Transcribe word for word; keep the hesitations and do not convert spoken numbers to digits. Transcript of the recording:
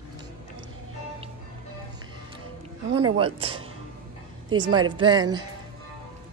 I wonder what these might have been.